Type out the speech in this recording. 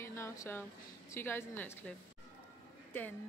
Now, so see you guys in the next clip. Then.